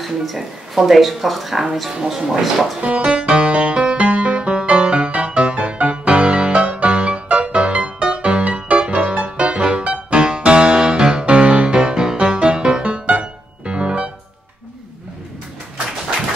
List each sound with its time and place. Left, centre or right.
0.0 s speech: centre
2.8 s music: right